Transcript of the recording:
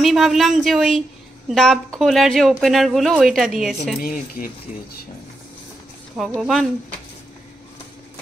আমি ভাবলাম যে ওই ডাব খোলার যে ওপেনারগুলো ওইটা দিয়েছে। মিল্ক দিয়েছে। ভগবান।